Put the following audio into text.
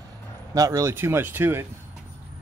Not really too much to it.